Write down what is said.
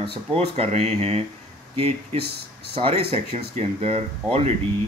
Suppose कर रहे हैं कि इस सारे सेक्शंस के अंदर ऑलरेडी।